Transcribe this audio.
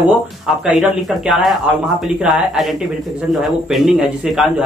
वो आपका एरर लिख करके आ रहा है और वहां पे लिख रहा है आइडेंटिटी वेरिफिकेशन जो है वो पेंडिंग है, जिसके कारण जो है।